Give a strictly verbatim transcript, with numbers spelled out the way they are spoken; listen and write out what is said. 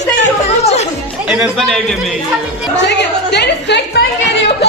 En azından ev yemeği yiyoruz. Çünkü Deniz Pekmen geliyor.